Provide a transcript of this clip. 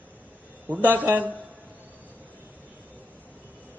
ഉണ്ടാക്കാൻ.